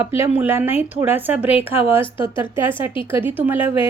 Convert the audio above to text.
आपल्या मुलांनाही थोडासा ब्रेक हवा असतो, तर त्यासाठी कधी तुम्हाला वेळ.